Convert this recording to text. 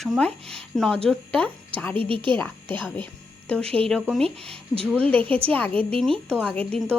সময় নজরটা চারিদিকে রাখতে হবে। তো সেই রকমই ঝুল দেখেছি আগের দিনই। তো আগের দিন তো।